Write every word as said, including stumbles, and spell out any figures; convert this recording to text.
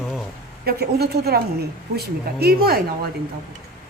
이렇게 오돌토돌한 무늬 보이십니까? 이 모양이 나와야 된다고.